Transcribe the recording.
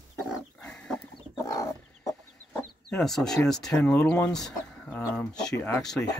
Yeah, so she has 10 little ones. She actually